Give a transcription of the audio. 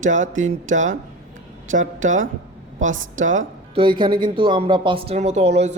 তিনটা, চারটা, পাঁচটা। তো এখানে কিন্তু আমরা পাঁচটার মতো অলওয়েজ।